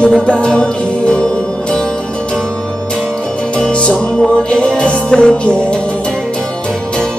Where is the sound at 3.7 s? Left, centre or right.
Left.